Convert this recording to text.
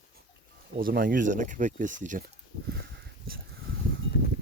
O zaman 100 tane köpek besleyeceksin.